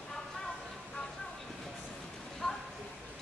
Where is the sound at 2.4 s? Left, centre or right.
Centre.